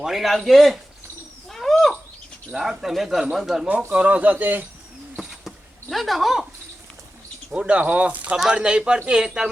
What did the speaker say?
પાણી લાવજે. લાવ. તમે ઘરમાં ને ઘરમાં શું કરો છો તે? લે ડહો. હું ડહો, ખબર નહીં પડતી હેતર.